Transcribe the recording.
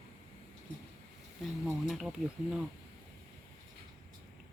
นั่งมองนักรบอยู่ข้างนอก